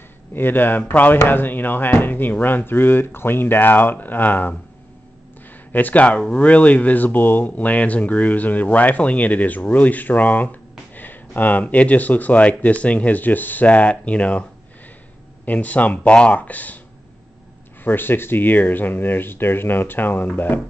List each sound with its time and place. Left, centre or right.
0.3 s speech: left
5.7 s speech: left
15.4 s speech: centre
17.8 s speech: left